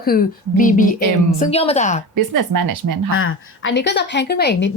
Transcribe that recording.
คือ BBM ซึ่งย่อมาจาก Business Management ค่ะ อันนี้ก็จะแพงขึ้นมาอีกนิด